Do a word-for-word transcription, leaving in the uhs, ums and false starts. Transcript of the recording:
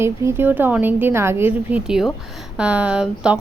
এই ভিডিওটা অনেক দিন আগের ভিডিও, তখন।